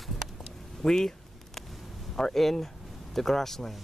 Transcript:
We are in the grassland.